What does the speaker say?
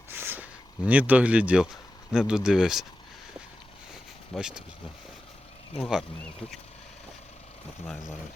Не доглядів, не додивився. Бачите, ось, да. Ну, гарні рядочки. Не знаю зараз.